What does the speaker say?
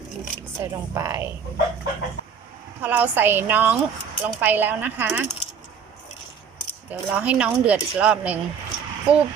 ใส่ลงไป พอเราใส่น้องลงไปแล้วนะคะ เดี๋ยวรอให้น้องเดือดอีกรอบหนึ่ง ปู